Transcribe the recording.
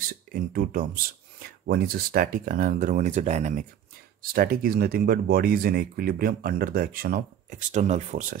In two terms. One is a static and another one is a dynamic. Static is nothing but body is in equilibrium under the action of external forces.